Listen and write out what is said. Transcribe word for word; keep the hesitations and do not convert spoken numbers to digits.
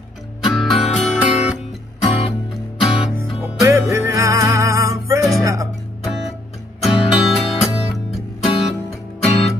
Oh, baby, I'm fresh out.